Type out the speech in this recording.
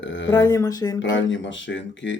Пральні машинки. Пральні машинки.